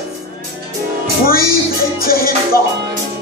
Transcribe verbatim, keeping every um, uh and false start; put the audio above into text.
Breathe into him, God.